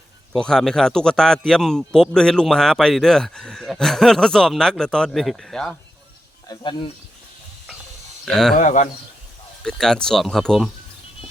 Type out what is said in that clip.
พ่อค้าแม่ค้าตุ๊กตาเตรียมปบด้วยเห็นลุงมาหาไปดิเด้อ เราซ้อมหนักเลยตอนนี้ เดี๋ยว ให้เพิ่น เบอร์ก่อน เป็นการซ้อมครับผม